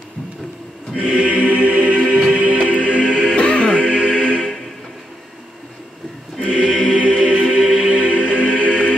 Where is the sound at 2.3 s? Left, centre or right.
Right.